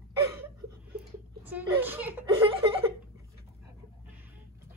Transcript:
So cute.